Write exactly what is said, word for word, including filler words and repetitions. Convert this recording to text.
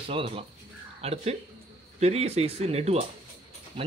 சொல்லலாம். அடுத்து பெரிய சைஸு நெடுவா.